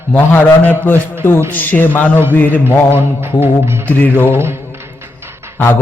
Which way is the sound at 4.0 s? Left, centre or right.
Left.